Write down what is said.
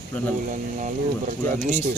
Bulan lalu berarti Agustus.